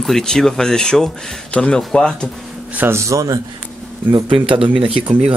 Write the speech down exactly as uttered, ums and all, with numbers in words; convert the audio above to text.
Curitiba fazer show. Tô no meu quarto, essa zona. Meu primo tá dormindo aqui comigo.